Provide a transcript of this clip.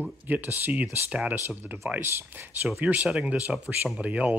Get to see the status of the device. So if you're setting this up for somebody else,